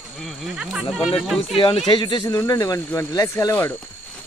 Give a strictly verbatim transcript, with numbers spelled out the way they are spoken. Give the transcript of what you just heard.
Anaconda two three one చేయి చుట్టేసింది. ఉండండి, one one relax కాలేవాడు.